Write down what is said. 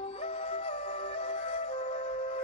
(no speech)